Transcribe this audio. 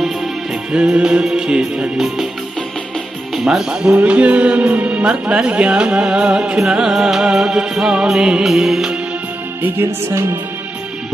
Tepib ketadi. Mard bo'lgin, mardlarga kuladi tole. Egilsang.